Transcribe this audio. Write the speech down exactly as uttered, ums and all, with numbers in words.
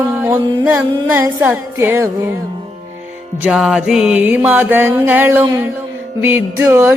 ഒന്നെന്ന സത്യവും ജാതി മതങ്ങളും വിദ്വേഷ.